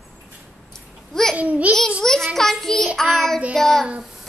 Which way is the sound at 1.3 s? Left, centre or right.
Right.